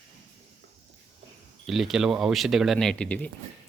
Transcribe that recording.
ಇಲ್ಲಿ ಕೆಲವು ಔಷಧಿಗಳನ್ನು ಇಟ್ಟಿದ್ದೀವಿ.